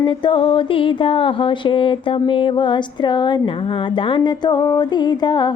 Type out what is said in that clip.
તો દીધા હશે, તમે વસ્ત્રના દાન તો દીધા.